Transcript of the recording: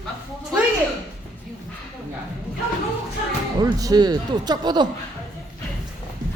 조용히. 옳지. 또 쫙 뻗어.